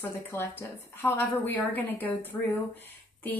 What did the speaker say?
For the collective. However, we are going to go through the